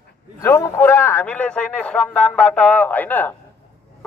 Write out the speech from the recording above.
जुन कुरा हामीले चाहिँ नि श्रमदानबाट हैन।